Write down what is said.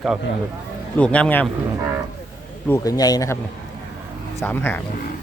เก่าลูกงามๆลูกก็ใหญ่นะครับเนี่ย35